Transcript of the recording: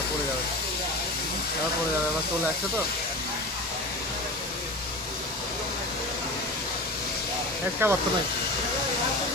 পড়ে যাবে, এবার পড়ে যাবে, এবার চলে আসছে তো। এসকাবার তো নাই।